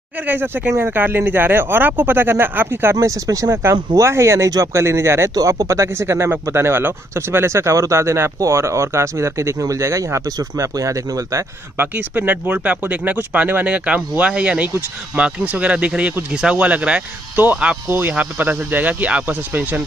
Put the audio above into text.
अगर गाइस आप second hand car लेने जा रहे हैं और आपको पता करना है आपकी कार में सस्पेंशन का काम हुआ है या नहीं जो आपका लेने जा रहे हैं, तो आपको पता कैसे करना है मैं आपको बताने वाला हूँ। सबसे पहले इसका कवर उतार देना है आपको, और कार्स में इधर कहीं देखने को मिल जाएगा। यहाँ पे स्विफ्ट में आपको यहाँ देखने को मिलता है। बाकी इस पर नट बोल्ट पे आपको देखना है कुछ पाने वाने का काम हुआ है या नहीं, कुछ मार्किंग्स वगैरह दिख रही है, कुछ घिसा हुआ लग रहा है, तो आपको यहाँ पे पता चल जाएगा कि आपका सस्पेंशन।